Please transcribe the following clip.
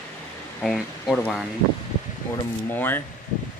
Order one, order more.